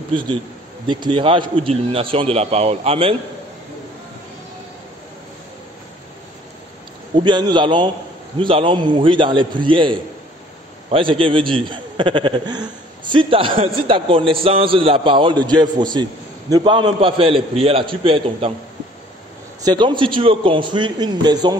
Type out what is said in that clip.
Plus d'éclairage ou d'illumination de la parole. Amen. Ou bien nous allons mourir dans les prières. Vous voyez ce qu'il veut dire? Si ta connaissance de la parole de Dieu est faussée, ne pas même pas faire les prières là, tu perds ton temps. C'est comme si tu veux construire une maison.